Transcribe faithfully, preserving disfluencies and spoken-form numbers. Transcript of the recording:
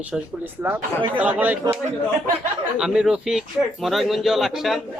শরীফুল ইসলাম। আসসালামু আলাইকুম, আমি রফিক, মনোহরগঞ্জ লাকসাম।